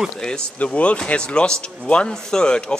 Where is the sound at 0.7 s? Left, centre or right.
Left.